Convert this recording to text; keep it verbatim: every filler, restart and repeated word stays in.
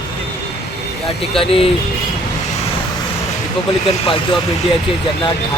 या ठिकाणी Republican party of इंडियाचे ज्यांना.